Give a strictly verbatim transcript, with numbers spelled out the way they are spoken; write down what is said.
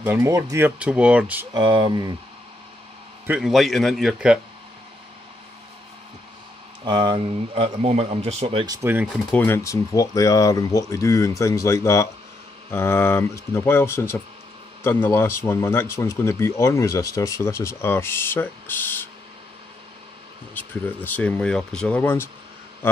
They're more geared towards um, putting lighting into your kit. And at the moment I'm just sort of explaining components and what they are and what they do and things like that. Um, it's been a while since I've done the last one. My next one's going to be on resistors, so this is R six. Let's put it the same way up as the other ones.